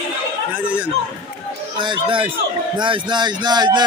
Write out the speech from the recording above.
Yan, yan, yan. Nice, nice. Nice, nice, nice, nice.